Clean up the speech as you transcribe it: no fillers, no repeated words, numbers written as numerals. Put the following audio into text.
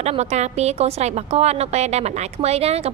មកការពារកូនស្រីរបស់គាត់នៅពេលដែលម្ដាយក្មេកណា។